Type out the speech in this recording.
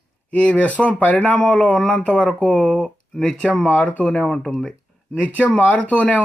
ఈ విశ్వం పరిణామంలో ఉన్నంత వరకు నిత్యం మారుతూనే ఉంటుంది. నిత్యం మారుతూనే.